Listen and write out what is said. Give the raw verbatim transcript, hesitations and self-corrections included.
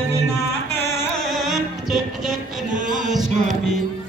Jagannath Jagannath Swami.